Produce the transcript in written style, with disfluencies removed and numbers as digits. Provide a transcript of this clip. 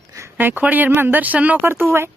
હા, ખોડિયારમાં દર્શન ન કરતું હોય.